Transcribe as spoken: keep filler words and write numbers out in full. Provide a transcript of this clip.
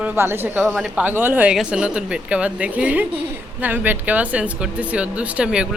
বালিশের কাভার মানে পাগল হয়ে গেছে নতুন বেড কাভার দেখে। আমি bed cover change করতেছি, ওর দুষ্টামি এগুলো।